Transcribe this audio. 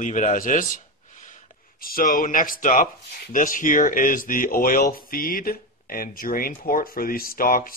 Leave it as is. So next up, this here is the oil feed and drain port for the stock